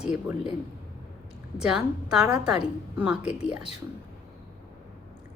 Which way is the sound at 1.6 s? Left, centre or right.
Centre.